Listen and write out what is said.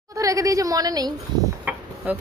কোথায় রেখে দিয়েছে মনে নেই।